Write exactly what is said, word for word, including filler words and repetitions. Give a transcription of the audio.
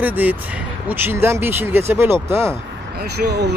Kredit uch yildan besh yilgacha bo'lyapti, ha? Shu.